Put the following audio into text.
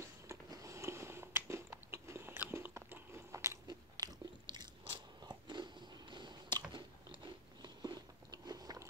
(no speech)